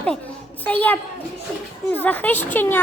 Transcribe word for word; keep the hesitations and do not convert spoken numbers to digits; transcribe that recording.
Це є захищення.